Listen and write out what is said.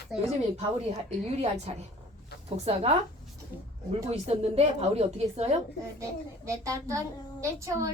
요즘에 바울이 유리할 차례. 독사가 물고 있었는데 바울이 어떻게 했어요? 내 딸 내쳐버렸어요.